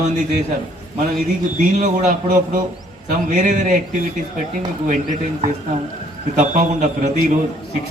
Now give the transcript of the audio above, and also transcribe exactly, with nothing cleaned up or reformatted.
మంది చేశారు. మనం ఇది దీనిలో కూడా అప్పుడప్పుడు సమ్ వేరే వేరే యాక్టివిటీస్ పెట్టి మీకు ఎంటర్టైన్ చేస్తాము. తప్పకుండా ప్రతిరోజు సిక్స్.